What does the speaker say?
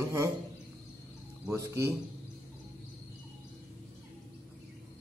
हैं बोस्की।